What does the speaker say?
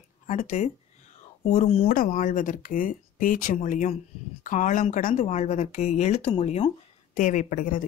அடுத்து ஒரு மூட வாழ்வதற்கு பேச்சு மொழியும் காலம் கடந்து வாழ்வதற்கு எழுத்து மொழியும் தேவைப்படுகிறது.